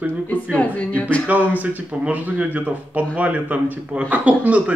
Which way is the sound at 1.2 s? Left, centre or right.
Right.